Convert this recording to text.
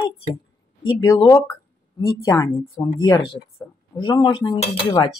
И белок не тянется, он держится. Уже можно не взбивать.